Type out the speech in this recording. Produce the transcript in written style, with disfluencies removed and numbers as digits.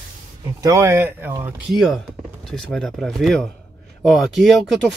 Então é ó, aqui, ó, não sei se vai dar pra ver, ó. Ó, aqui é o que eu tô